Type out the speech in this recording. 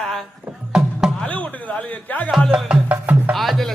அழுகு விட்டுக்குது, அழுகு கேட்க ஆளு இல்லைன்னு. அதுல.